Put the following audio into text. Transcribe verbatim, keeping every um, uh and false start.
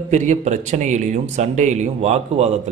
பெரிய பிரச்சனையிலையும் சண்டையிலையும் வாக்குவாதத்திலையும்.